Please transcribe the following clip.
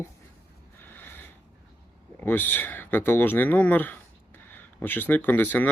Ось каталожний номер. Очисний кондиціонер.